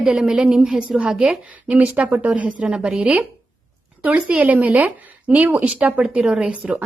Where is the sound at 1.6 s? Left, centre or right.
Right.